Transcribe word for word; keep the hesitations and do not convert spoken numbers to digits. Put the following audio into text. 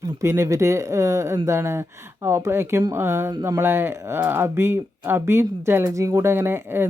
പിന്നെ ഇവർ എന്താണ് അപ്പോഴേക്കും നമ്മളെ അബി അബിയും ജലജയും കൂടെ അങ്ങനെ.